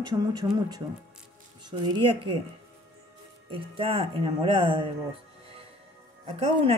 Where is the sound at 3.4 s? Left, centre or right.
Right.